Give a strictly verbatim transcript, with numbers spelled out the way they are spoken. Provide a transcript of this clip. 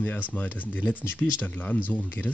Wir erstmal das, den letzten Spielstand laden, so rum geht es.